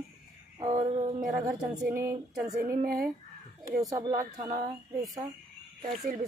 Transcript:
और मेरा घर चनसेनी में है, रेउसा ब्लॉक, थाना रेउसा, तहसील।